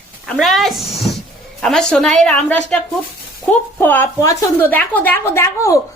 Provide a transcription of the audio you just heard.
আমার সোনাইয়ের আমরসটা খুব খুব পছন্দ। দেখো দেখো দেখো।